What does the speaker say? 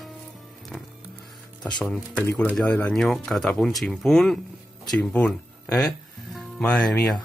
Estas son películas ya del año catapún, chimpún, chimpún, ¿eh? Madre mía.